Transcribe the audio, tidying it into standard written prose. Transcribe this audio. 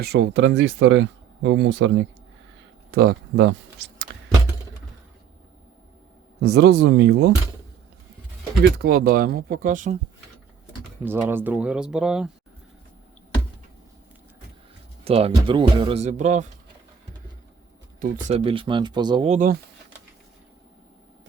Пішов, транзистори в мусорник. Так, да. Зрозуміло. Відкладаємо поки що. Зараз другий розбираю. Так, другий розібрав. Тут все більш-менш по заводу.